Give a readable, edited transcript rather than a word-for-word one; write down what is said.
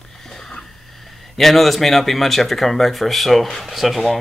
Yeah, I know this may not be much after coming back for such a long